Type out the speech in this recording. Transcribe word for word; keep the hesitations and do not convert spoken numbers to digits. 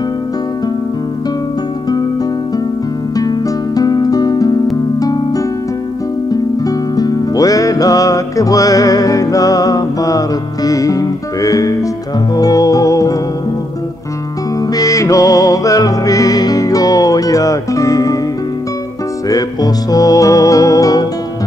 Vuela que vuela Martín Pescador, vino del río y aquí se posó.